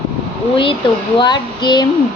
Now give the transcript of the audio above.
With what game?